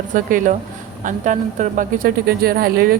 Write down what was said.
केलं आणि त्यानंतर बाकीच्या ठिकाणी जे राहिलेले.